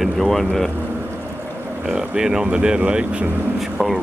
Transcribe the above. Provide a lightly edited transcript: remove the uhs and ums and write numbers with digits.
Enjoying being on the Dead Lakes and Chipola